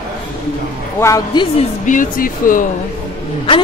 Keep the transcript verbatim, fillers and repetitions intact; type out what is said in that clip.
Wow, this is beautiful. And.